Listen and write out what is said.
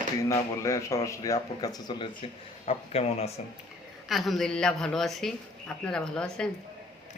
না বলে সরাসরি আপুর কাছে চলে এসেছি। আপু কেমন আছেন? আলহামদুলিল্লাহ ভালো আছি। আপনারা ভালো আছেন?